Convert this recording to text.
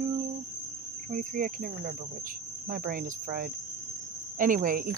23, I can never remember which. My brain is fried. Anyway, you